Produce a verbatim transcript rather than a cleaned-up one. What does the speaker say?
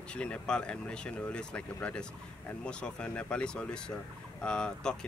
Actually, Nepal and Malaysian are always like a brothers, and most of the Nepalese always uh, uh, talk.